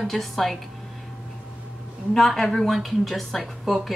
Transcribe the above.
Just like, not everyone can just like focus.